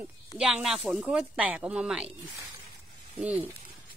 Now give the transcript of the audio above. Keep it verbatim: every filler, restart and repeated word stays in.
ย่างหน้าฝนเขาก็แตกออกมาใหม่ นี่